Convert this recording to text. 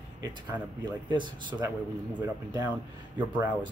it to kind of be like this, so that way when you move it up and down, your brow is